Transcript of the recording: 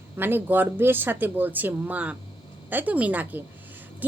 মানে গর্বের সাথে বলছে মা, তাই তো মিনাকে।